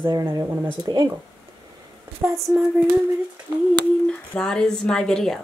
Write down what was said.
There, and I don't want to mess with the angle. But that's my room and it's clean. That is my video.